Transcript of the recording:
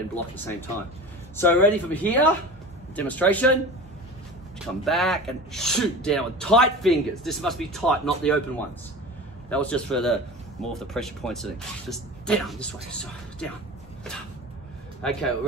And block at the same time. So ready from here, demonstration. Come back and shoot down with tight fingers. This must be tight, not the open ones. That was just for the more of the pressure points. Just down this way, so down. Okay.